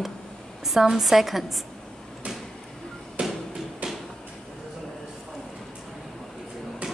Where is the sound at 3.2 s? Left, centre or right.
Right.